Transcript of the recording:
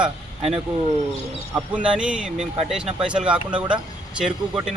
ఆయనకు అప్పు ఉందని మేము కట్టేసిన పైసలు కాకుండా కూడా చెరుకు కొట్టిన.